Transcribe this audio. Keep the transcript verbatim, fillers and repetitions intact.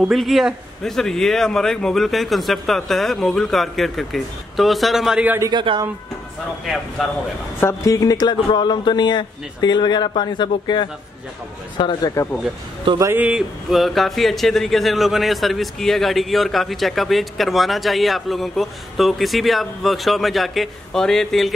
Mobil की है? नहीं सर, ये हमारा एक मोबिल का ही कंसेप्ट आता है, Mobil car care करके। तो सर हमारी गाड़ी का काम sir okay sir हो गया, सब ठीक निकला, कोई प्रॉब्लम तो नहीं है? तेल वगैरह पानी सब ओके है, सारा चेकअप हो गया। तो भाई काफ़ी अच्छे तरीके से इन लोगों ने ये सर्विस की है गाड़ी की और काफ़ी चेकअप ये करवाना चाहिए आप लोगों को। तो किसी भी आप वर्कशॉप में जाके और ये तेल के।